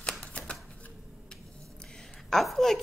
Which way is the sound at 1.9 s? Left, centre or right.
Centre.